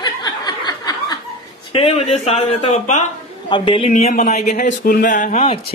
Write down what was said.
6 बजे 7 बजे तक पप्पा अब डेली नियम बनाए गए हैं स्कूल में आए। हाँ।